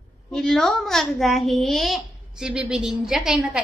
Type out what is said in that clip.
Hello mga kagahi. Si Bibi Ninja kay naka